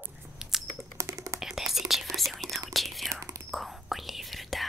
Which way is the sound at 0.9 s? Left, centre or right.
Right.